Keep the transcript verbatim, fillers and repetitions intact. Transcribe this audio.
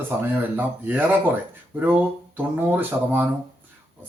സമയമെല്ലാം ഏറെക്കുറെ ഒരു തൊണ്ണൂറ് ശതമാനവും.